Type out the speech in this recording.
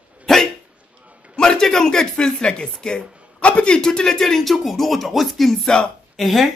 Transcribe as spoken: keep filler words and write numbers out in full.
Hei, mare tše ka moka it feels like a scam. Gape ke ithutile tše dintši kudu go tšwa go Skeem Saam. Ehe.